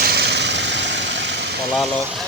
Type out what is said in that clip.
పొలాలు.